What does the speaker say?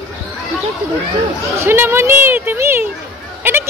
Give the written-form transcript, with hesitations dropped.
সোনামণি তুমি এটা।